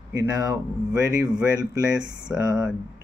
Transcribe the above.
In a very well placed.